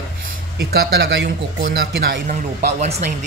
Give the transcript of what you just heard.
I-cut talaga yung kuko na kinain ng lupa once na hindi.